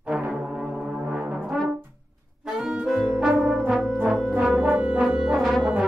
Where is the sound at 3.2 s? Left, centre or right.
Centre.